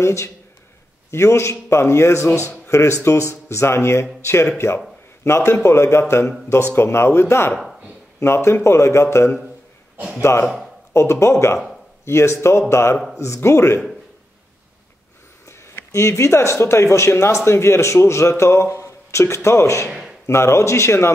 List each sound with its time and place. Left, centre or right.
0.0 s speech: left
10.4 s speech: centre
10.9 s speech: left
15.4 s a man's voice: left
19.9 s a sound: centre
20.2 s speech: left